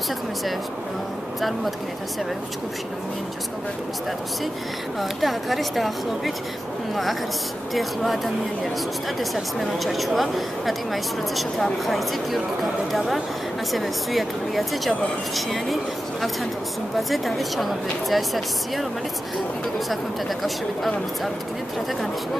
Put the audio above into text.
საქმეზე წარმოადგინეთ ასევე ჯგუფში, რომ მიენიჭოს კონკრეტული სტატუსი და აქ არის დაახლოებით, აქ არის დიახ, 8 ადამიანი არის ზუსტად, ეს არის ლევან ჩაჩუა, რატი მაისურაძე, შოთა აფხაიძე, გიორგი გაბედავა, ასევე ზვიად ულიაძე, ჯაბა გურჩიანი, ავთანდილ ზუმბაძე, დავით შალაბერიძე. ეს არის სია, რომელიც კონკრეტულ საქმეებთან დაკავშირებით პარლამენტს წარუდგინეთ, რათა განეხილო.